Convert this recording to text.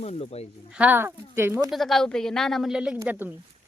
म्हणलो पाहिजे. हा, ते मोटूचा काय उपयोग आहे? नाना म्हणलं लगेच जा तुम्ही.